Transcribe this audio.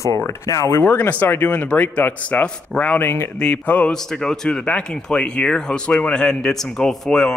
Forward. Now, we were going to start doing the brake duct stuff, routing the hose to go to the backing plate here. Josue went ahead and did some gold foil.